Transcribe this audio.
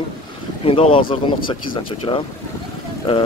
İndi hal-hazırda Note 8-lə çəkirəm.